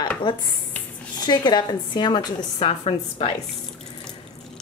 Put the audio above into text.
Let's shake it up and see how much of the saffron spice.